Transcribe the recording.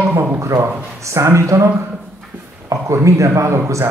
Magukra számítanak, akkor minden vállalkozás.